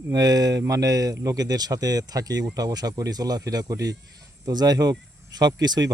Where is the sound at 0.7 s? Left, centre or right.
Right.